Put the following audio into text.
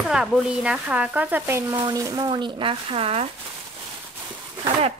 สระบุรีนะคะ ก็จะเป็นโมนิโมนินะคะ ถ้าแบบ